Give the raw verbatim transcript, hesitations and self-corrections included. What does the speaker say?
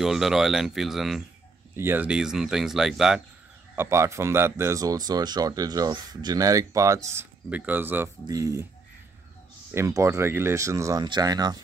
Older Royal Enfields and Yezdis and things like that. Apart from that, there's also a shortage of generic parts because of the import regulations on China.